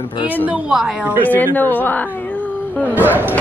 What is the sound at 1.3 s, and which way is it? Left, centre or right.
Speech, left.